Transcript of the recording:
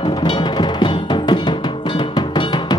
(no speech)